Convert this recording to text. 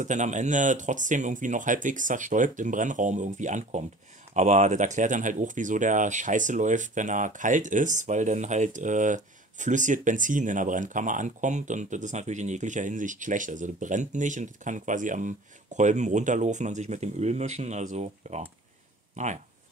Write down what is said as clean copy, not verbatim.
Das dann am Ende trotzdem irgendwie noch halbwegs zerstäubt im Brennraum irgendwie ankommt. Aber das erklärt dann halt auch, wieso der Scheiße läuft, wenn er kalt ist, weil dann halt flüssiges Benzin in der Brennkammer ankommt und das ist natürlich in jeglicher Hinsicht schlecht. Also das brennt nicht und das kann quasi am Kolben runterlaufen und sich mit dem Öl mischen. Also ja, naja.